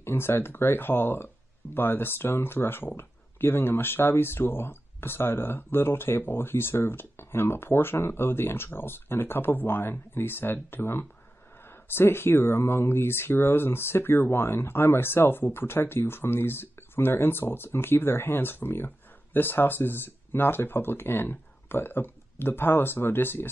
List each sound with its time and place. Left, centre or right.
0.0 s speech: left